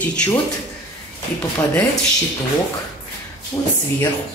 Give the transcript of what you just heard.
Течет и попадает в щиток. Вот сверху.